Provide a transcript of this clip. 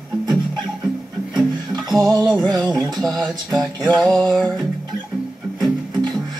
All around Clyde's backyard.